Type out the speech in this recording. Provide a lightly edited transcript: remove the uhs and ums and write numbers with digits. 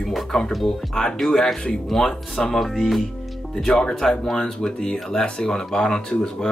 More comfortable. I do actually want some of the jogger type ones with the elastic on the bottom too as well.